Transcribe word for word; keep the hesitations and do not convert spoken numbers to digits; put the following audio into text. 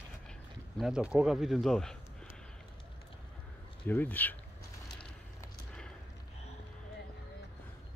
Nado, koga vidim dole? Je vidiš?